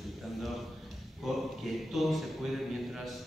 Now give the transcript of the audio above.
Intentando que todo se puede mientras.